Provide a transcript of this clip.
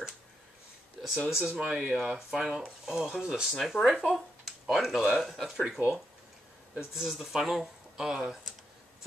So this is my final... Oh, this is a sniper rifle? Oh, I didn't know that. That's pretty cool. This is the final.